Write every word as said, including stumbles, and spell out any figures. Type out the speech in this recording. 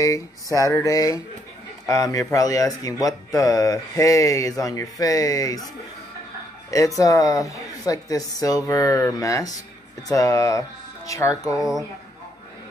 Saturday. Um, you're probably asking what the hey is on your face. It's a, uh, it's like this silver mask. It's a charcoal.